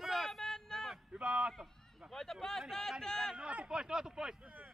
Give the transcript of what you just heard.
Saa mennä! Hyvä Aatto. Hyvä. Koita päästä eteen! Noatu pois, Noatu pois!